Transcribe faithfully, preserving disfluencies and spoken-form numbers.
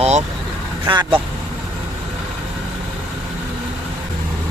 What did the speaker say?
อ๋อ ขาดบ่